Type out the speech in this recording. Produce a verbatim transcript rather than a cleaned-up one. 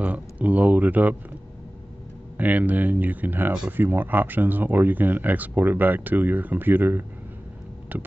Uh, load it up, and then you can have a few more options, or you can export it back to your computer to